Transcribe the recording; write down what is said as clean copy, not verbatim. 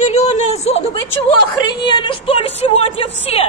Зеленая зона. Вы чего, охренели, что ли, сегодня все?